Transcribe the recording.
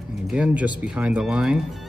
And again, just behind the line.